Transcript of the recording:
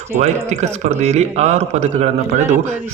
ವೈಯಕ್ತಿಕ ಸ್ಪರ್ಧೆಯಲ್ಲಿ ಆರು ಪದಕಗಳನ್ನು ಪಡೆದು.